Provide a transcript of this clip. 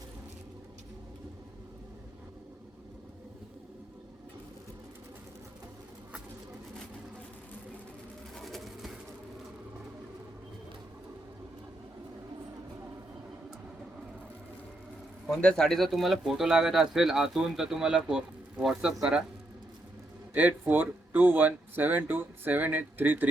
कोणत्या साडीचा तुम्हाला फोटो लागत असेल आतून तर तुम्हाला व्हॉट्सअप करा 8421727833.